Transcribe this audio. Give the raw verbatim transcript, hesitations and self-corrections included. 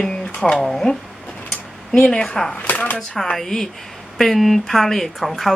ของ นี่เลยค่ะ ก็จะใช้ เป็น palette ของ